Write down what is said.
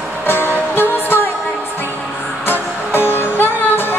No spoilers, please.